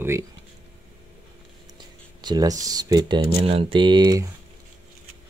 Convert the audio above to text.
Jelas bedanya nanti.